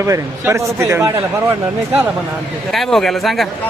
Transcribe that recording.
बरोबर आहे. परिस्थिती भाड्याला परवडणार नाही का म्हणा आमच्या. काय भाव गेला सांगा.